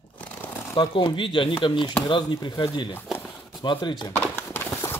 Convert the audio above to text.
В таком виде они ко мне еще ни разу не приходили. Смотрите.